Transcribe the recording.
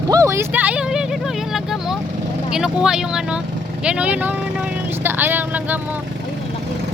Wow, isda! Ayun, ayun, ayun, yung langgam oh. Kinukuha yung ano. Yan oh, yun oh, yun oh, yung isda. Ay, ang langgam oh. Ayun, ang laki.